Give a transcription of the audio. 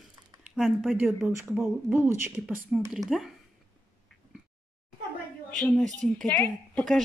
Ладно, пойдет бабушка булочки посмотрит, да? Что Настенька делает? Покажи.